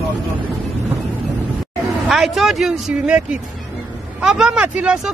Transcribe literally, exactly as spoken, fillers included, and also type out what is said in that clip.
I told you she will make it. Obama ti lọ sókè.